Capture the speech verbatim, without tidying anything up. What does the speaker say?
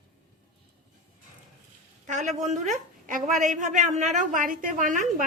তাহলে বন্ধুরা, একবার এইভাবে আপনারাও বাড়িতে বানান।